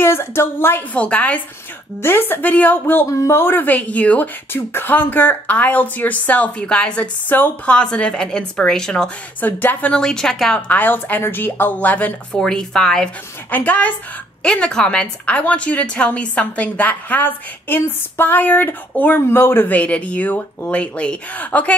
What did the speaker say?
Is delightful, guys. This video will motivate you to conquer IELTS yourself, you guys. It's so positive and inspirational. So definitely check out IELTS Energy 1145. And guys, in the comments, I want you to tell me something that has inspired or motivated you lately. Okay.